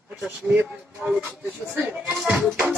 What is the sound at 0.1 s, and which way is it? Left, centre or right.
Speech, centre.